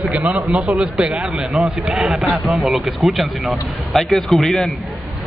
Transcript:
Que no solo es pegarle, ¿no? Así, pa, pa, pam, o lo que escuchan, sino hay que descubrir en